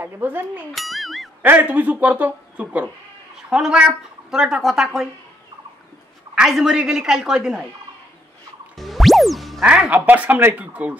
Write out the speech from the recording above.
লাগে, বুঝেননি? এই তুমি চুপ করো তো, চুপ করো। শোন বাপ, তোর একটা কথা কই, আজ মরে গেলি কাল কয়দিন হয়? হ্যাঁ, আব্বার সামনে কি?